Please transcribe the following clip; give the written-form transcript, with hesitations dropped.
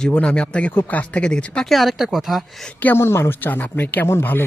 জীবনে আমি আপনাকে খুব কাছ থেকে দেখেছি। বাকি আরেকটা কথা, কেমন মানুষ চান আপনি, কেমন ভালো?